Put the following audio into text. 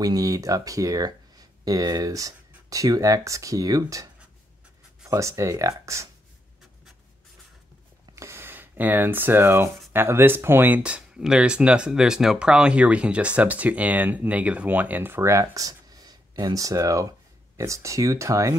We need up here is 2x cubed plus ax. And so at this point, there's no problem here. We can just substitute in negative 1 in for x. And so it's 2 times.